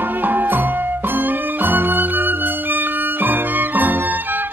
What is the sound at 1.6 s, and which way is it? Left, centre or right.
Music, right.